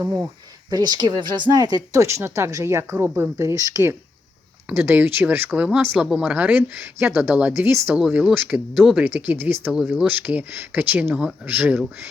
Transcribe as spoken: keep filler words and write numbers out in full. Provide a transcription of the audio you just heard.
Тому пиріжки ви вже знаєте, точно так же, як робимо пиріжки, додаючи вершкове масло або маргарин, я додала дві столові ложки, добрі такі дві столові ложки качиного жиру.